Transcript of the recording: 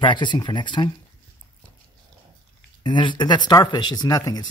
Practicing for next time? And that starfish is nothing. It's